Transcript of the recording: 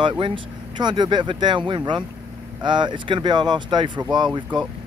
Light winds. Try and do a bit of a downwind run. It's going to be our last day for a while. We've got